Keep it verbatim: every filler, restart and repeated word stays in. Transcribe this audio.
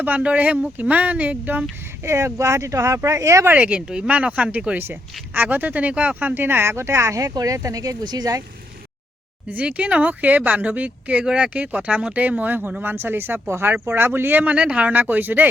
বান্দৰেহে মোক ইমান একদম গুৱাহাটীত অহাৰ পৰা এইবাৰে কিন্তু ইমান অশান্তি কৰিছে। আগতে তেনেকুৱা অশান্তি নাই, আগতে আহে কৰে তেনেকৈ গুচি যায়। যি কি নহওক, সেই বান্ধৱী কেইগৰাকীৰ কথা মতেই মই হনুমান চালিচা পঢ়াৰ পৰা বুলিয়ে মানে ধাৰণা কৰিছোঁ দেই।